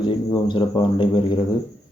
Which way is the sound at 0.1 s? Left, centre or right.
Left.